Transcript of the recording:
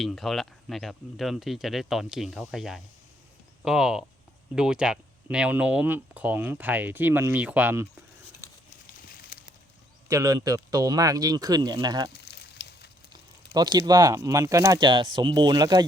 กิ่งเขาละนะครับ เริ่มที่จะได้ตอนกิ่งเขาขยาย ก็ดูจากแนวโน้มของไผ่ที่มันมีความ เจริญเติบโตมากยิ่งขึ้นเนี่ยนะฮะ ก็คิดว่ามันก็น่าจะสมบูรณ์แล้วก็